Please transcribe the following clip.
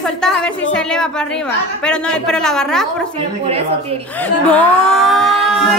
Soltás a ver si se eleva para arriba. Pero no, pero la agarrás por si. Por eso que. ¡No!